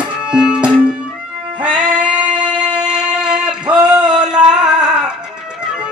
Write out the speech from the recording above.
है भोला।